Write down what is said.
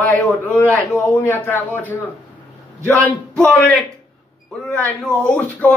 You don't like know who me I talk about, you know. John Public. You don't like know who's going.